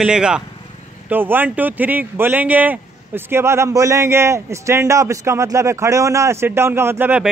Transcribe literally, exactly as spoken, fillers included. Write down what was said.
मिलेगा। तो one two three बोलेंगे, उसके बाद हम बोलेंगे स्टैंड अप, इसका मतलब है खड़े होना, सिट डाउन का मतलब है।